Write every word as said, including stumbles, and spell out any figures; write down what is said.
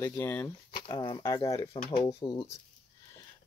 Again, um, I got it from Whole Foods.